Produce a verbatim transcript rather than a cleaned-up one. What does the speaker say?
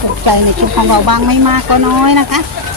ถูกใจในคลิปของเราบ้างไม่มากก็น้อยนะคะ